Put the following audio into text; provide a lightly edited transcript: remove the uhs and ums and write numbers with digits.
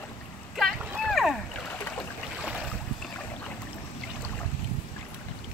Come here.